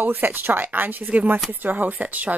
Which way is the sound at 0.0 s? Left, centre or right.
Right.